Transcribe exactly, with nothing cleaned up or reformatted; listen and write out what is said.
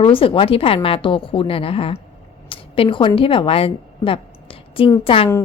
รู้สึกว่าที่ผ่านมาตัวคุณอะนะคะ เป็นคนที่แบบว่าแบบจริงจัง